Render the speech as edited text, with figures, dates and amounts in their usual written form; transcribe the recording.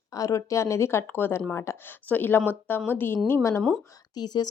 ఆ రొట్టె అనేది కట్టుకోదన్నమాట. సో ఇలా మొత్తము దీన్ని మనము తీసేసు.